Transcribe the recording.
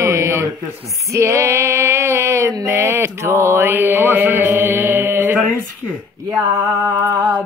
Sjeme tvoje. Starinski. Ja.